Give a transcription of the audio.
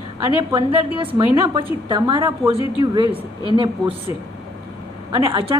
અને 15 દિવસ, મહિના પછી તમારા પોઝિટિવ વેવ્સ એને પહોંચશે અને અચાનક.